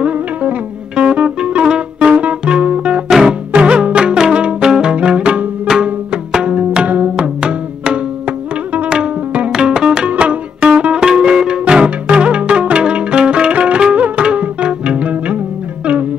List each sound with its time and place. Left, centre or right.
0.0 s music: right
4.9 s music: right